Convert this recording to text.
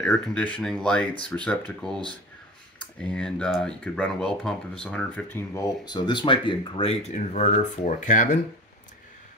Air conditioning, lights, receptacles, and you could run a well pump if it's 115 volt. So this might be a great inverter for a cabin.